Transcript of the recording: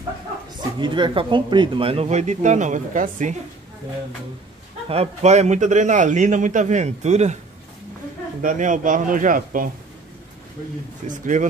Esse vídeo vai ficar comprido, mas não vou editar não, vai ficar assim. Rapaz, é muita adrenalina, muita aventura. Daniel Barro no Japão. Se inscreva.